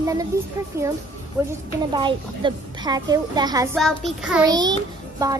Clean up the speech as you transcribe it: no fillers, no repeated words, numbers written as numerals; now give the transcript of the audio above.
None of these perfumes. We're just gonna buy the packet that has clean body.